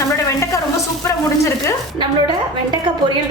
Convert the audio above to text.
நம்மளோட வெண்டைக்காய் ரொம்ப சூப்பராக முடிஞ்சிருக்கு. நம்மளோட வெண்டைக்காய் பொரியல்.